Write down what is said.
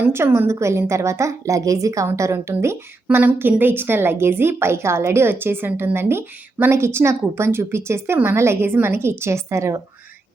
కొంచెం ముందుకు వెళ్ళిన తర్వాత లగేజీ కౌంటర్ ఉంటుంది. మనం కింద ఇచ్చిన లగేజీ పైకి ఆల్రెడీ వచ్చేసి ఉంటుందండి. మనకి ఇచ్చిన కూపన్ చూపించేస్తే మన లగేజీ మనకి ఇచ్చేస్తారు.